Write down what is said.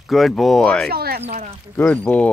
Good boy. Wash all that mud off. Good boy.